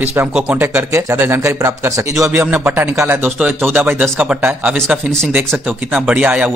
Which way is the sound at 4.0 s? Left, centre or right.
Centre.